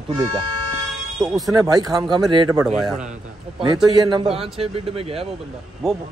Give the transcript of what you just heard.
तू ले जा। तो उसने भाई खाम खा में रेट बढ़वाया, नहीं तो ये नंबर 5-6 बिड में गया वो बंदा। वो।